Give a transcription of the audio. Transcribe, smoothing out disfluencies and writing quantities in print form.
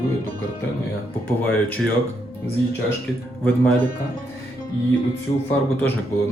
Ту картину, я попиваю чайок з її чашки ведмедика. І оцю фарбу теж було.